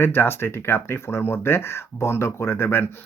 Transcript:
Just এটিকে আপনি ফোনের মধ্যে বন্ধ করে দেবেন।